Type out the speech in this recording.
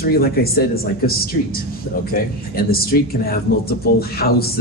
Like I said, is like a street, okay? And the street can have multiple houses.